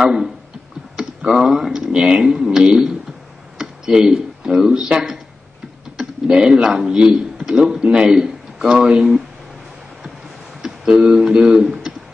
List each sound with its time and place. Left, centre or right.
0.0 s a sound: centre
0.9 s tick: centre
3.5 s speech: centre
6.2 s speech: centre
8.8 s speech: centre
10.6 s speech: centre